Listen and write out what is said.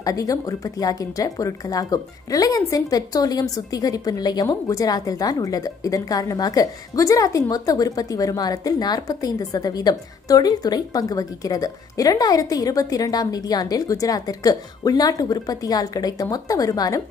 அதிகம் உற்பத்தியாகின்ற பொருட்களாகும். ரிலையன்ஸின் பெட்ரோலியம் சுத்திகரிப்பு நிலையமும் குஜராத்தில் தான் உள்ளது. இதன் காரணமாக குஜராத்தின் மொத்த உற்பத்தி வருமானத்தில் 45% தொழில்துறை பங்கு வகிக்கிறது. 2022ஆம் நிதியாண்டில் குஜராத்திற்கு உள்நாட்டு உற்பத்தியால் கிடைத்த மொத்த வருமானம்